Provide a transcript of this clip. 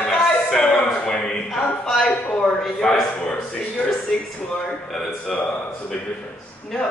Like 720. I'm 5'4", and 5'4", 6'4". You're 6'4". Yeah, that's a big difference. No.